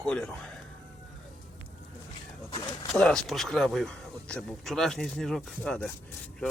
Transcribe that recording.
Кольору. От я зараз прошкрабаю. От це був вчорашній сніжок. А, де?